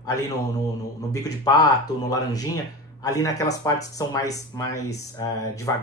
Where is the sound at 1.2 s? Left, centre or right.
Centre.